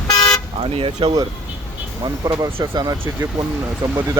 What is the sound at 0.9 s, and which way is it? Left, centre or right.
Speech, right.